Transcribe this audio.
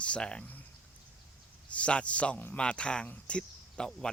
แสง สาดส่องมาทางทิศตะวัน